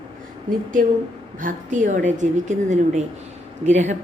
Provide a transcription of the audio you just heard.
നിത്യവും ഭക്തിയോടെ ജപിക്കുന്നതിലൂടെ.